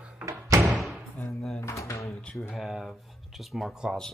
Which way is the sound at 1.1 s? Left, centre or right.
Left.